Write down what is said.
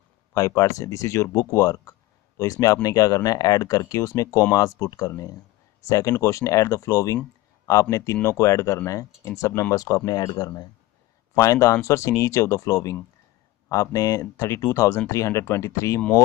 5 parts. This is your book work. तो इसमें आपने क्या करना है, ऐड करके उसमें कॉमास पुट करने हैं। Second question, add the following, आपने तीनों को ऐड करना है, इन सब नंबर्स को आपने ऐड करना है। Find the answers in each of the following. आपने 32,323 मोर।